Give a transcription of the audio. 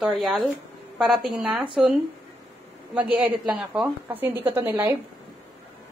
Tutorial. Parating na soon. Mag-i-edit lang ako kasi hindi ko to ni-live.